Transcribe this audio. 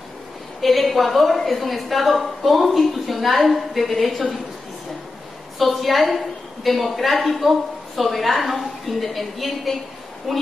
El Ecuador es un Estado constitucional de derechos y justicia, social, democrático, soberano, independiente,